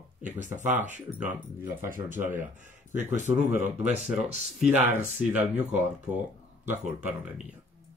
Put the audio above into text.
e questa fascia, no, la fascia non ce l'aveva, e questo numero dovessero sfilarsi dal mio corpo, la colpa non è mia.